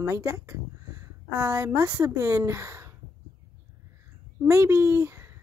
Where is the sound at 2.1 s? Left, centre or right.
Right.